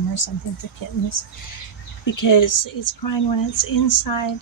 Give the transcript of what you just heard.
Or something for kittens, because it's crying when it's inside.